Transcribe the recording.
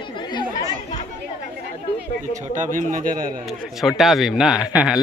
ये छोटा भीम नजर आ रहा है। छोटा भीम ना।